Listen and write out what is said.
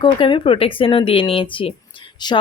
ওকে আমি প্রোটেকশনও দিয়ে নিয়েছি। সব।